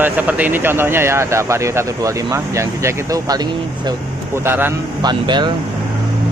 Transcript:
Seperti ini contohnya ya, ada Vario 125 yang dicek itu paling seputaran fan belt.